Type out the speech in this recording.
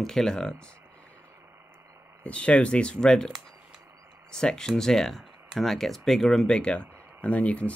kilohertz. It shows these red sections here, and that gets bigger and bigger, and then you can